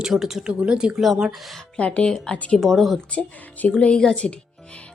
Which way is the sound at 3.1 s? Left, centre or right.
Left.